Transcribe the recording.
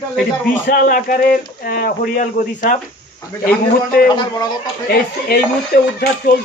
এটি বিশাল আকারের হরিয়াল গদি সাপ। এই মুহূর্তে উদ্ধার চলছে।